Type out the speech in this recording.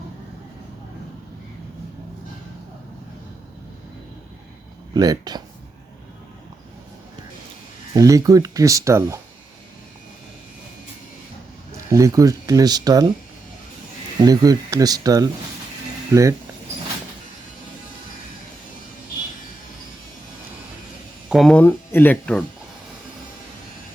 Plate. Liquid crystal, liquid crystal, liquid crystal plate. Common electrode.